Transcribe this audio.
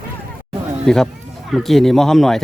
นี่ครับ เมื่อกี้นี่หมอหำหน่อย